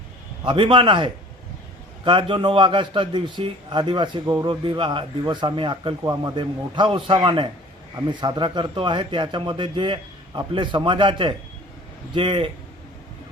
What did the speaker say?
अभिमान आहे का जो 9 ऑगस्ट दिवशी आदिवासी गौरव दिवस आम्ही अक्कलकुवामध्ये मोठ्या उत्सवाने आम्ही साजरा करतो आहे. त्याच्यामध्ये जे आपले समाजाचे जे